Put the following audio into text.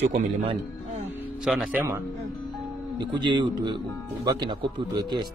Huko milimani. So anasema nikuje hii ubaki na kopi utuwekee.